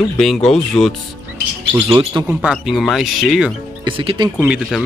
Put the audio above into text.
Bem igual os outros. Os outros estão com um papinho mais cheio. Esse aqui tem comida também.